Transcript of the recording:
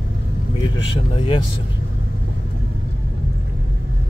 Miriše na jesen.